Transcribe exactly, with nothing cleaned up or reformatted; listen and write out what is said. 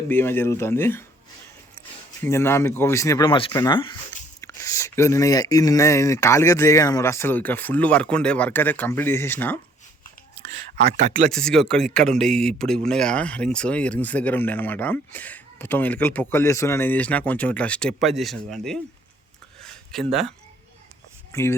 బియ్యం జరుగుతుంది. నిన్న మీకు ఒక విషయం ఎప్పుడో మర్చిపోయినా. ఇక నిన్న ఈ నిన్న నేను ఖాళీగా లేగాను అనమాట. అసలు ఇక్కడ ఫుల్ వర్క్ ఉండే, వర్క్ అయితే కంప్లీట్ చేసేసిన. ఆ కట్లు వచ్చేసి ఇక్కడ ఇక్కడ ఉండే, ఇప్పుడు ఇవి ఉన్నాయి రింగ్స్, ఈ రింగ్స్ దగ్గర ఉండే అనమాట. మొత్తం ఎలుకలు పొక్కలు చేస్తున్నా. నేను ఏం చేసిన, కొంచెం ఇట్లా స్టెప్ అయితే చేసిన చూడండి కింద. ఈ.